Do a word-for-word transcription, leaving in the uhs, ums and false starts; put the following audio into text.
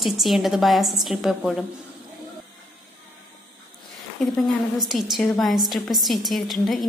Stitch ചെയ്യേണ്ടത് bias strip എപ്പോഴും. ഇതിപ്പോൾ ഞാനത് സ്റ്റിച്ച് ചെയ്ത് bias strip stitch ചെയ്തിട്ടുണ്ട്.